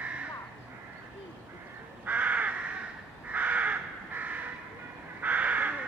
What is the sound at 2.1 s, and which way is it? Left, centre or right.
Crow, right.